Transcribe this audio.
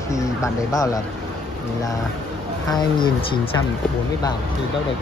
Thì bạn đấy bảo là 2.940 bảng, thì đâu đấy.